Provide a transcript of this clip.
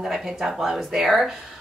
That I picked up while I was there.